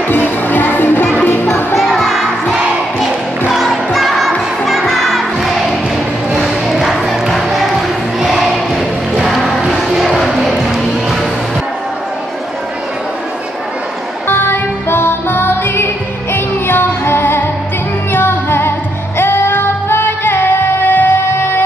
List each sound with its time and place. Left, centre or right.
0.1 s music: left
1.8 s music: centre
6.3 s crowd: centre
8.3 s a sound: centre
9.1 s music: centre
14.2 s music: left